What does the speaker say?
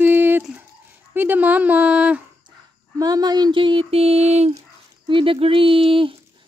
With the mama. Mama enjoy eating with the green.